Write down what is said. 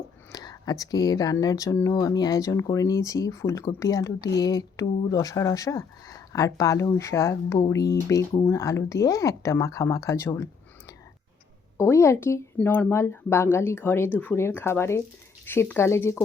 আজকে রান্নার জন্য আমি আয়োজন করে নিয়েছি ফুলকপি আলু দিয়ে একটু রসা রসা, আর পালং শাক, বড়ি, বেগুন, আলু দিয়ে একটা মাখা মাখা ঝোল। ওই আর কি নর্মাল বাঙালি ঘরে দুপুরের খাবারে শীতকালে যে।